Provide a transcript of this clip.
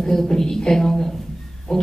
Ke pendidikan.